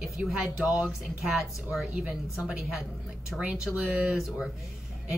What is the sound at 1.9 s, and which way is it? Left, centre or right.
Speech, centre.